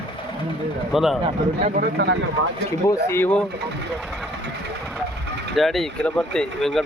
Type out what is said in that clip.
మన కిబో CEO daddy Kilaparthi Venkata.